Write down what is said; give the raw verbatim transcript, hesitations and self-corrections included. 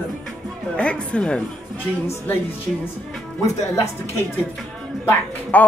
Excellent. Jeans, ladies' jeans, with the elasticated back. Oh.